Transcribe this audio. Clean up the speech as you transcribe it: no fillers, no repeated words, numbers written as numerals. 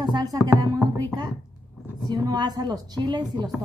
Esta salsa queda muy rica si uno asa los chiles y los